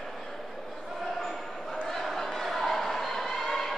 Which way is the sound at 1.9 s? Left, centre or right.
Centre.